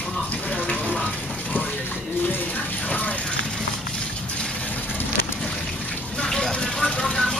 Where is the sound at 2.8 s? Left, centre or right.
Left.